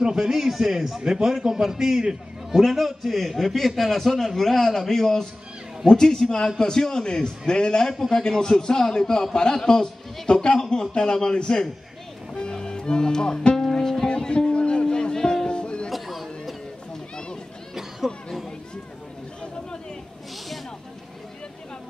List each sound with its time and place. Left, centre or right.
0.0 s a man's voice: centre
0.3 s a man's voice: centre; by 13.7 s left
13.7 s music: centre
15.9 s chatter: centre
17.7 s a sound: centre